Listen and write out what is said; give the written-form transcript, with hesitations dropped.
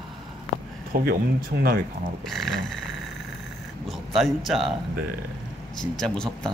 턱이 엄청나게 강하거든요. 무섭다 진짜. 네. 진짜 무섭다.